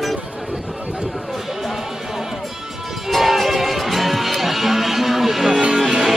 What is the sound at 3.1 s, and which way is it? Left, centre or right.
Music, centre.